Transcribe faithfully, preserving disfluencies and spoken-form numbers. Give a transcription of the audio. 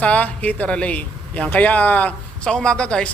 Sa heater relay. Yan. Kaya sa umaga guys,